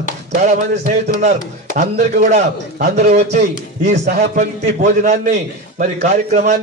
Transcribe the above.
చాలా మంది స్నేహితులు ఉన్నారు. అందరికీ కూడా అందరూ వచ్చి ఈ సహపంక్తి భోజనాన్ని మరి కార్యక్రమాన్ని.